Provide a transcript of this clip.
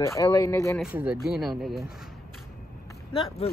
The LA nigga and this is a Dino nigga. Not really.